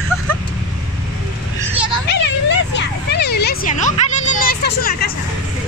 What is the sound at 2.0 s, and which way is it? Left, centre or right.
Cat, left.